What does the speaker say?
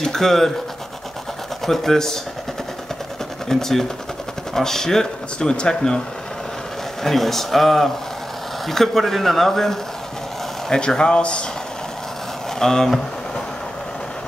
You could put this into, oh shit, it's doing techno. Anyways, you could put it in an oven at your house.